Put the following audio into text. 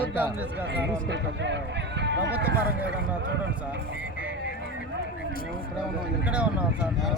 Families కదా sir వాళ్ళు. కొంచెం ప్రభుత్వ పరంగా ఏదన్నా చూడండి సార్. మేము ఇక్కడే ఉన్నాం సార్.